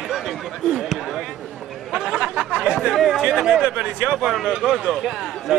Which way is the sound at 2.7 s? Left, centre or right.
Centre.